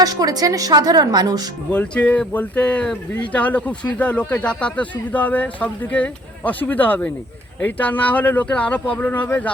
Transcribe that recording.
করেছেন সাধারণ মানুষ। বলতে ব্রিজটা হলে খুব সুবিধা, লোকের যাতায়াতের সুবিধা হবে, সব দিকে অসুবিধা হবে না। এইটা না হলে লোকের আরও প্রবলেম হবে।